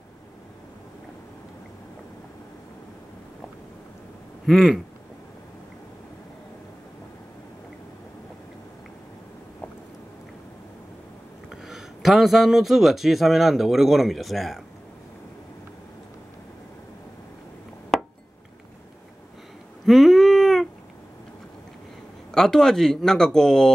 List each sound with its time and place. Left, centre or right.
4.5 s a man's voice: centre
11.6 s a man's voice: centre
17.9 s a sound: centre
19.9 s cat: centre
22.3 s speech: centre